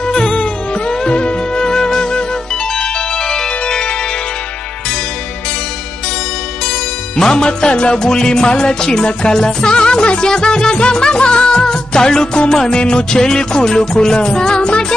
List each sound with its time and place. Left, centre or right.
0.0 s music: centre
7.2 s music: centre